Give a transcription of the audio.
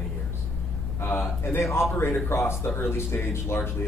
Years. And they operate across the early stage, largely.